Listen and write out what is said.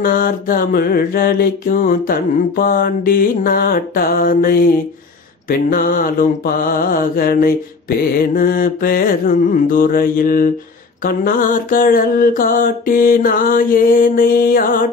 தமிழளிக்கும் தன் பாண்டி நாட்டானை பெண்ணாலும் பாகனை பேணு பெருந்துறையில் கண்ணார் கழல் காட்டி நாயேனை.